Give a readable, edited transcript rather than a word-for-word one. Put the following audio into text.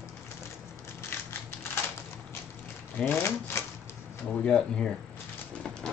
And what we got in here?